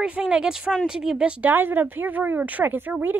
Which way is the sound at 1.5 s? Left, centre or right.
Right.